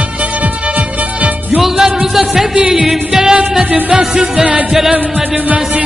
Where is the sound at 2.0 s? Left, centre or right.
Centre.